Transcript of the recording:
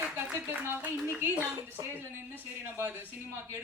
கற்றுக்கிட்டதுனால தான் இன்னைக்கு நாங்கள் இந்த ஸ்டேஜில் நின்று சரி நம்ம அது சினிமாக்கு.